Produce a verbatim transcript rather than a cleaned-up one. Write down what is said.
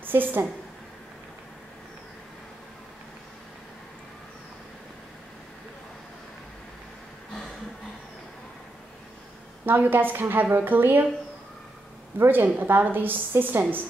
System. Now you guys can have a clear version about these systems.